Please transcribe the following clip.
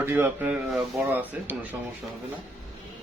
বডিও আপনার বড় আছে, কোনো সমস্যা হবে না।